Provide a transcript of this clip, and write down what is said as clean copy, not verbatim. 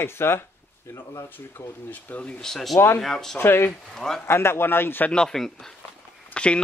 Sir. You're not allowed to record in this building. It says 1, outside. 2, right. And that one I ain't said nothing. She